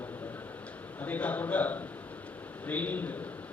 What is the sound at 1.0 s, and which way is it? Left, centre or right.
A man's voice, centre.